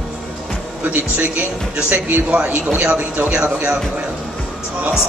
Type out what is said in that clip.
Petit shaking, just.